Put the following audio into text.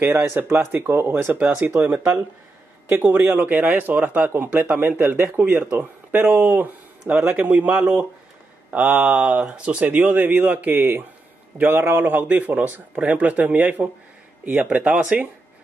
Que era ese plástico o ese pedacito de metal que cubría lo que era eso. Ahora está completamente al descubierto. Pero la verdad que es muy malo. Sucedió debido a que yo agarraba los audífonos. Por ejemplo, este es mi iPhone, y apretaba así.